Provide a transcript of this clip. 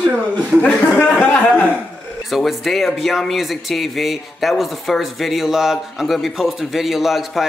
So it's day of Beyond Music TV. That was the first video log. I'm gonna be posting video logs probably.